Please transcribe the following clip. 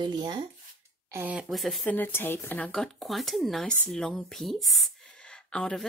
Earlier with a thinner tape, and I got quite a nice long piece out of